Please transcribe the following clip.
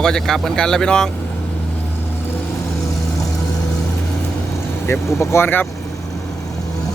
ก็จะกลับเหมือนกันแล้วพี่น้อง เก็บอุปกรณ์ครับ